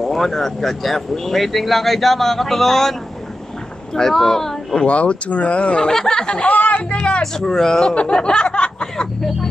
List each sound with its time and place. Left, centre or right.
0.0 s speech: centre
4.8 s speech: left
5.8 s speech: left
6.4 s speech: left
7.3 s speech: centre
7.9 s a sound: left